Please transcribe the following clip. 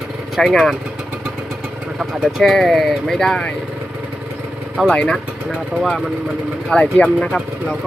ใช้งาน นะครับ อาจจะแช่ไม่ได้ เท่าไหร่นักนะครับ เพราะว่ามันอะไรเทียมนะครับ เราก็